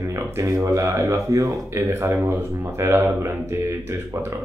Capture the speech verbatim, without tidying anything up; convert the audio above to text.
Obtenido la, el vacío, eh, dejaremos macerar durante tres cuatro horas.